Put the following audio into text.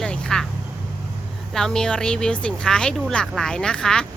เลยค่ะ เรามีรีวิวสินค้าให้ดูหลากหลายนะคะ